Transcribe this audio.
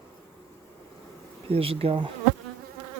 Pierzga.